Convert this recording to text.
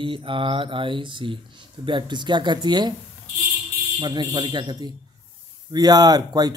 तो बियाट्रिस क्या कहती है मरने के पहले, क्या कहती है? We are quite.